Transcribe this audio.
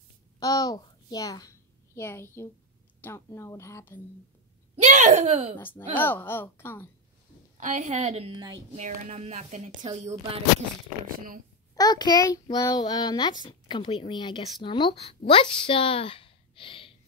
Oh, yeah. Yeah, you don't know what happened No! last night. Oh, Colin. I had a nightmare, and I'm not going to tell you about it because it's personal. Okay, well, that's completely, I guess, normal. Let's,